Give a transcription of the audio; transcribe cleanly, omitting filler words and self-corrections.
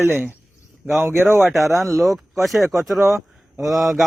गांवगिरो वाठारान लोक कशे कचरो.